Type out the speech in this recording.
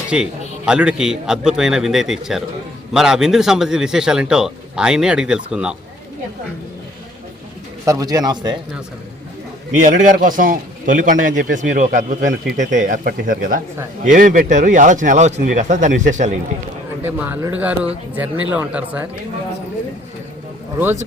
ఇచ్చి అల్లుడికి అద్భుతమైన విందు అయితే ఇచ్చారు. మరి ఆ విందుకు సంబంధించిన విశేషాలేంటో ఆయన్నే అడిగి తెలుసుకుందాం. సార్ బుజ్జిగా నమస్తే. నమస్కారం. మీ అల్లుడి గారి కోసం తొలి పండుగ అని చెప్పేసి మీరు ఒక అద్భుతమైన ట్రీట్ అయితే ఏర్పాటు చేశారు కదా, ఏమేమి పెట్టారు? ఈ ఆలోచన ఎలా వచ్చింది మీకు అసలు? దాని విశేషాలు ఏంటి? అంటే మా అల్లుడు గారు జర్నీలో ఉంటారు సార్. రోజు.